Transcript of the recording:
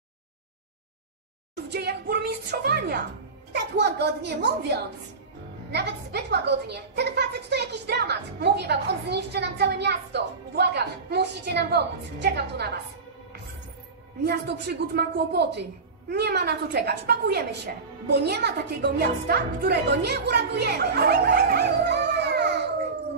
W dziejach burmistrzowania. Tak łagodnie mówiąc. Nawet zbyt łagodnie. Ten facet to jakiś dramat. Mówię wam, on zniszczy nam całe miasto. Błagam, musicie nam pomóc. Czekam tu na was. Miasto przygód ma kłopoty. Nie ma na co czekać, pakujemy się. Bo nie ma takiego miasta, którego nie uratujemy.